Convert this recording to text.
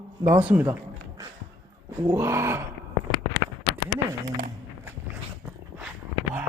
나왔습니다. 우와, 되네. 와.